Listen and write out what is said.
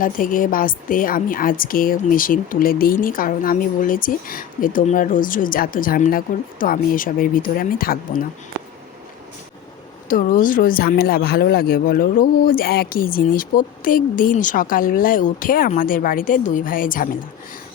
থেকে বাঁচতে আমি আজকে মেশিন তুলে দিইনি, কারণ আমি বলেছি যে তোমরা রোজ রোজ এত ঝামেলা করবে তো আমি এসবের ভিতরে আমি থাকবো না। তো রোজ রোজ ঝামেলা ভালো লাগে বলো? রোজ একই জিনিস, প্রত্যেক দিন সকালবেলায় উঠে আমাদের বাড়িতে দুই ভাইয়ের ঝামেলা।